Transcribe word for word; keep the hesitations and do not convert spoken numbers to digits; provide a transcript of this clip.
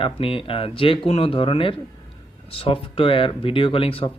আপনি যে কোনো ধরনের software, video calling software.